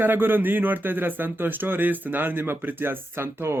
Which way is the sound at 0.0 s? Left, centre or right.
Right.